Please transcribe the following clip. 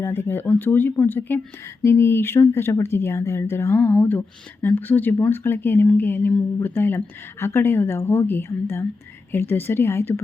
ಅಂತ ಕೇಳಿ, ಒಂದು ಸೂಜಿ ಪೋಣ್ಸೋಕ್ಕೆ ನೀನು ಇಷ್ಟೊಂದು ಕಷ್ಟಪಡ್ತಿದ್ಯಾ ಅಂತ ಹೇಳ್ತಾರೆ. ಹಾಂ ಹೌದು, ನನ್ನ ಸೂಜಿ ಪೋಣಿಸ್ಕೊಳ್ಳೋಕ್ಕೆ ನಿಮಗೆ ಬಿಡ್ತಾಯಿಲ್ಲ, ಆ ಕಡೆ ಹೋದ ಹೋಗಿ ಅಂತ ಹೇಳ್ತಾರೆ. ಸರಿ ಆಯಿತು.